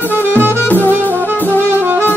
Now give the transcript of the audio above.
(no speech)